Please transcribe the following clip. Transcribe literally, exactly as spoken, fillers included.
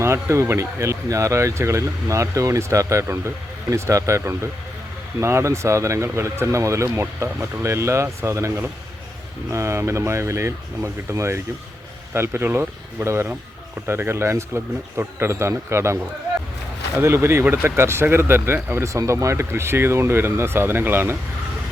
നാട്ടുവിപണി എല്ലാ ഞായറാഴ്ചകളിലും നാട്ടുവിപണി സ്റ്റാർട്ടായിട്ടുണ്ട് പണി സ്റ്റാർട്ടായിട്ടുണ്ട്. നാടൻ സാധനങ്ങൾ, വെളിച്ചെണ്ണ മുതൽ മുട്ട, മറ്റുള്ള എല്ലാ സാധനങ്ങളും ആ, മിതമായ വിലയിൽ നമുക്ക് കിട്ടുന്നതായിരിക്കും. താല്പര്യമുള്ളവർ ഇവിടെ വരണം. കൊട്ടാരക്കര ലയൺസ് ക്ലബിന് തൊട്ടടുത്താണ് കാടാംകുളം. അതിലുപരി ഇവിടുത്തെ കർഷകർ തന്നെ അവർ സ്വന്തമായിട്ട് കൃഷി ചെയ്തുകൊണ്ട് വരുന്ന സാധനങ്ങളാണ്.